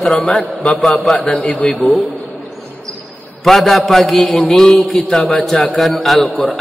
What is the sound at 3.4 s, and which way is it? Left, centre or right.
A man's voice, centre.